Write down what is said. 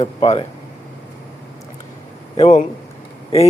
পারে। এবং এই